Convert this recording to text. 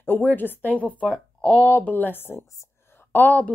And we're just thankful for all blessings, all